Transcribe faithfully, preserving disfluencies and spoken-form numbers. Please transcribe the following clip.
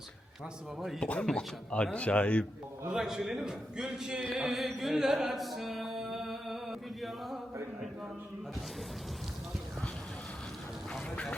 Nasıl baba, iyi değil mi mekan? Acayip. Buradan söyleyelim mi? Gül ki güller açsın, gül yanağından.